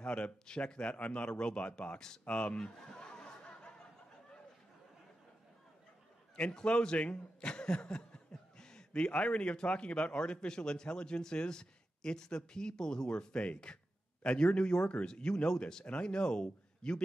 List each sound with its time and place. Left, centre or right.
0.0 s a man's voice: left
6.3 s a man's voice: centre